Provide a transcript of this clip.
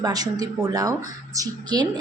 Basanti pulao, chicken.